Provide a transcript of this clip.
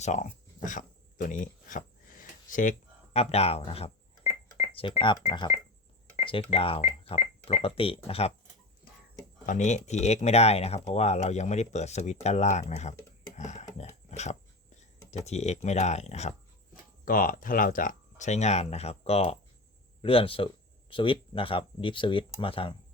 2นะครับ ตัวนี้ครับ เช็ค up down นะครับ เช็ค up นะครับ เช็ค down ครับ ปกตินะครับ ตอนนี้ TX ไม่ได้นะครับ เพราะว่าเรายังไม่ได้เปิดสวิตช์ด้านล่างนะครับเนี่ยนะครับ จะ TX ไม่ได้นะครับ ก็ถ้าเราจะใช้งานนะครับ ก็เลื่อนสวิตช์นะครับ dip switch มาทาง